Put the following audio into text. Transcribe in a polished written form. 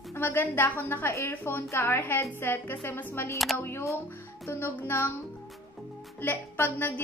Maganda kung naka-earphone ka or headset kasi mas malinaw yung tunog ng pag